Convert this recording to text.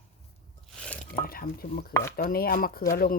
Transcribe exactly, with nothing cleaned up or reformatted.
เดี๋ยวทำชุบมะเขือ ตอนนี้เอามะเขือลง